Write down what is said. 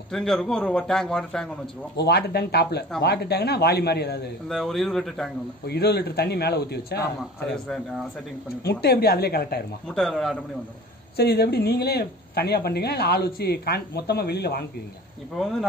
Drinker இருக்கும், ஒரு tank, water tank ஒன்று வச்சிருவோம். ஓ, வாட்டர் டேங்க் டாப்ல. வாட்டர் டேங்க்னா வாளி மாதிரி ஏதாவது அந்த ஒரு 20 லிட்டர் டேங்க் ஒன்று. 20 லிட்டர் தண்ணி மேலே ஊற்றி வச்சா? ஆமாம், அது செட்டிங் பண்ணி. முட்டை எப்படி அதிலே கலெக்ட் ஆயிருமா? முட்டை ஆட்டோமேட்டிக் வந்துடும். சரி, இது எப்படி நீங்களே தனியாக பண்ணுறீங்களா இல்லை ஆள் வச்சு மொத்தமாக வெளியில் வாங்கிக்குவீங்க? இப்போ வந்து